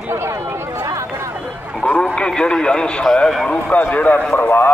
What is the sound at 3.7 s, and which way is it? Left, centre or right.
Speech, left.